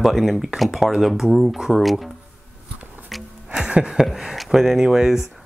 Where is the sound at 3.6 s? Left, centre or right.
Centre.